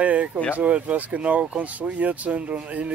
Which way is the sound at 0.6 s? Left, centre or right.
Right.